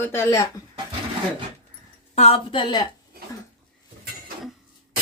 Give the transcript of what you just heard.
తల్లే ఆపు తల్లే.